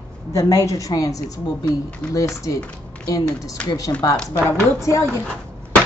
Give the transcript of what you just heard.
The major transits will be listed in the description box, but I will tell you,